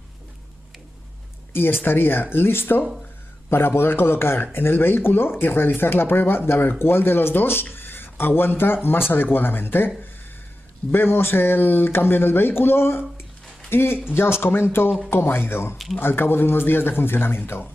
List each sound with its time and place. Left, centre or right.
1.5 s speech: left
10.9 s speech: left